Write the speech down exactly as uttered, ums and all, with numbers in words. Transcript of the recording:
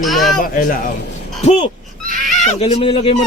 Leba, Ela, um. Puh! Tanggalin mo nilagay mo.